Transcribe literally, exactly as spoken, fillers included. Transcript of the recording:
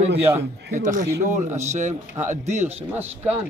את החילול השם האדיר, שממש כאן.